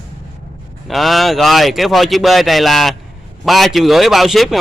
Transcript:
Đó, rồi cái phôi chữ B này là 3,5 triệu bao ship nha.